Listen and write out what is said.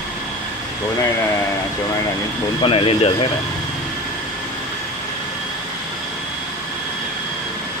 Tối nay là chiều nay là những 4 con này lên đường hết rồi.